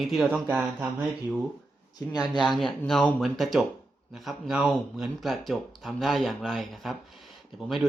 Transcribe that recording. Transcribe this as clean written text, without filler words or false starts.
ที่เราต้องการทำให้ผิวชิ้นงานยางเนี่ยเงาเหมือนกระจกนะครับ เงาเหมือนกระจกทำได้อย่างไรนะครับ เดี๋ยวผมให้ดู